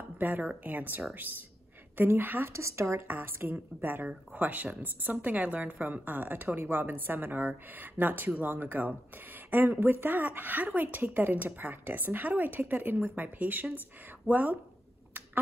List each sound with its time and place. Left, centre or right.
0.2 s a woman's voice: right
2.5 s speech: right
3.3 s a woman's voice: right